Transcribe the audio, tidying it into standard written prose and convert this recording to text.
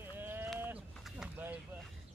Bye bye.